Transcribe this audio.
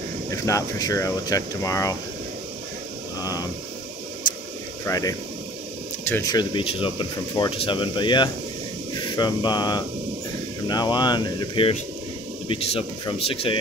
If not, for sure, I will check tomorrow, Friday, to ensure the beach is open from 4 to 7. But yeah, from now on, it appears the beach is open from 6 a.m.